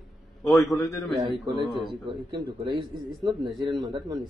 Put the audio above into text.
Oh, he collected the money. Yeah, he collected. Oh, okay. He came to collect. It's not Nigerian man. That man is.